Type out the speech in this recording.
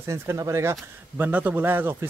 Change करना पड़ेगा। बंदा तो बुलाया आज ऑफिस।